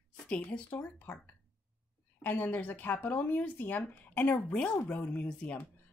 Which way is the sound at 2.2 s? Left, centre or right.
Left.